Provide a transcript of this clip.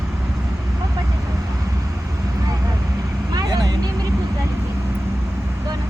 पप्पाच्या. ये ना, ये. मेमरी फुल झाली ती. दोन.